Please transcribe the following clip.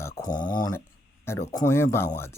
ခွန်တဲ့။အဲ့တော့ခွန်ရဲ့ပါဝါဒီ